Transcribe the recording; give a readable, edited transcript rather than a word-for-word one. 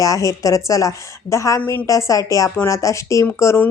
आहेत. तर चला 10 मिनिटासाठी आपण आता स्टीम करून.